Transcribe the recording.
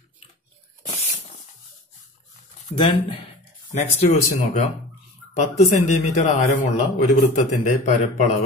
Then next question നോക്കാം. 10 centimetre ആരമുള്ള ഒരു വൃത്തത്തിന്റെ പരപ്പളവ്.